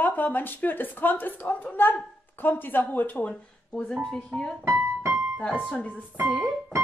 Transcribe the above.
Körper, man spürt, es kommt, es kommt und dann kommt dieser hohe Ton. Wo sind wir hier? Da ist schon dieses C.